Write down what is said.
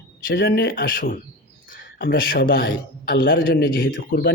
সেজন্যে আসুন আমরা সবাই আল্লাহর জন্য যেহেতু কুরবানি।